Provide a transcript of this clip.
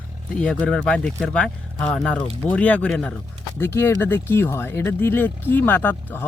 ইয়ে করবার পায়, দেখতে পায়। হ্যাঁ নাড়ো, বড়িয়া করে নাড়ো, দেখি এটাতে কি হয়, এটা দিলে কি মাথা।